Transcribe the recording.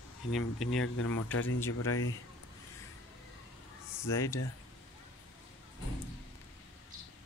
اینی یک دنه موتر اینجا برای زیده.